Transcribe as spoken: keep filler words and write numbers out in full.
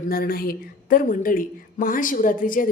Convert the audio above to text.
नाही. तर मंडळी, महाशिवरात्रीच्या.